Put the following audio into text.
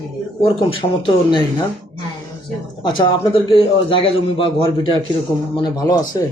ওরকম সামর্থ্য নেই না? হ্যাঁ। আচ্ছা, আপনাদেরকে জায়গা জমি বা ঘর ভিটা কিরকম, মানে ভালো আছে?